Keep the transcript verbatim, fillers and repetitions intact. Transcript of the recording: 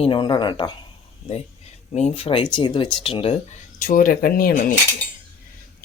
മീനുകൊണ്ടാണ് കേട്ടോ. അതെ, മീൻ ഫ്രൈ ചെയ്ത് വെച്ചിട്ടുണ്ട്. ചോരക്കണ്ണിയാണ് മീൻ.